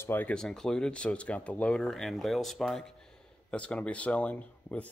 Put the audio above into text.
Spike is included, so it's got the loader and bale spike that's going to be selling with